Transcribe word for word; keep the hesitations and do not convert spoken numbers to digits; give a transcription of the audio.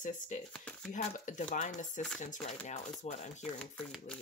Assisted. You have divine assistance right now is what I'm hearing for you, Leo.